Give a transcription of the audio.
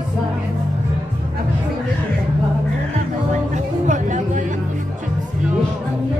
Lagay.